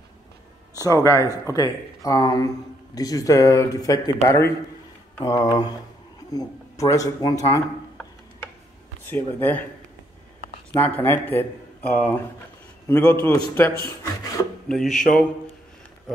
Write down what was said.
So guys, okay, this is the defective battery. I'm gonna press it one time. See it right there? It's not connected. Let me go through the steps that you show.